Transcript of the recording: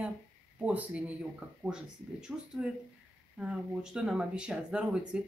После нее, как кожа себя чувствует. Вот, что нам обещают? Здоровый цвет.